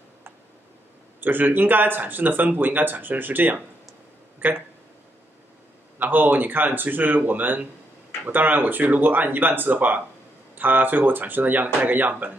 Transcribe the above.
就是应该产生的分布应该产生是这样的，OK。然后你看，其实我当然我去如果按1万次的话，它最后产生的那个样本。